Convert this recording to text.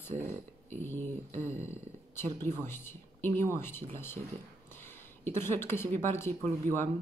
I cierpliwości i miłości dla siebie. I troszeczkę siebie bardziej polubiłam.